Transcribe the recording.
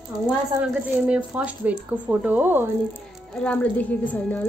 उहाँसँगको चाहिँ मेरो first भेटको photo हो, अनि राम्रो देखेको छैन होला।